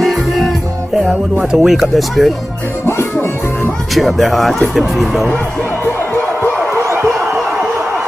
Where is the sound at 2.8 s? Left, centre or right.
Left.